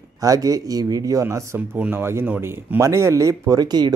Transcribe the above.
ಹಾಗೆ ಈ ವಿಡಿಯೋನ ಸಂಪೂರ್ಣವಾಗಿ ನೋಡಿ. ಮನೆಯಲ್ಲಿ ಪೊರಕೆ.